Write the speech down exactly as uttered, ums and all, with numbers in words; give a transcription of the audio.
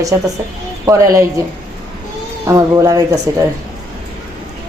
আছে পরে লাই যে আমার বউ লাগাইতেছে এটা।